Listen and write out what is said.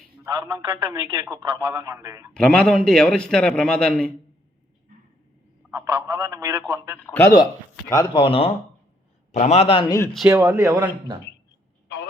దారుణం కంటే మీకే ఎక్కువ ప్రమాదం అండి. ప్రమాదం అంటే ఎవరు ఇస్తారా ప్రమాదాన్ని? ఆ ప్రమాదాన్ని మీరే కొని. కాదు కాదు పవను, ప్రమాదాన్ని ఇచ్చేవాళ్ళు ఎవరు అంటున్నారు?